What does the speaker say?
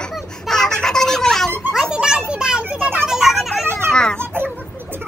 Patuloy mo yan. Oy, si Dan, si Dan, si Dan ang kailangan na ano. Ah. Ito yung.